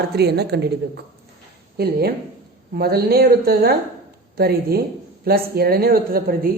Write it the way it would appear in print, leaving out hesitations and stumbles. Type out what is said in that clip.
R3ಯನ್ನು ಕಂಡುಹಿಡಿಬೇಕು. ಇಲ್ಲಿ ಮೊದಲನೇ ವೃತ್ತದ ಪರಿಧಿ ಪ್ಲಸ್ ಎರಡನೇ ವೃತ್ತದ ಪರಿಧಿ.